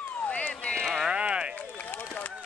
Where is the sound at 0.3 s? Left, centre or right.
Left.